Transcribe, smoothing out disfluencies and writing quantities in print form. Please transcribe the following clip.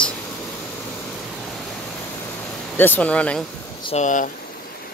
This one running, so.